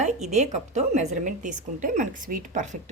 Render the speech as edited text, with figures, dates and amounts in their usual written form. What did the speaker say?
ఇదే కప్తో మెజర్మెంట్ తీసుకుంటే మనకి స్వీట్ పర్ఫెక్ట్.